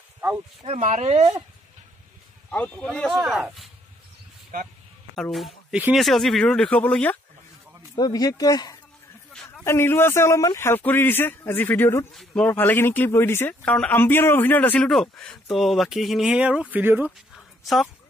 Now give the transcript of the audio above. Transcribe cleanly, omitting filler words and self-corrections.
Out. এ মাৰে। Out কৰি আছো। আৰু এইখিনি আছে আজি ভিডিঅ'টো দেখুৱাবলগীয়া। তো বিশেষকৈ নীলু আছে, অলপমান হেল্প কৰি দিছে আজি ভিডিঅ'টোত, মোৰ ভালেখিনি ক্লিপ লৈ দিছে, কাৰণ আম্পিয়াৰৰ অভিনয়ত আছিলোতো। তো বাকীখিনি সেয়ে আৰু ভিডিঅ'টো চাওক।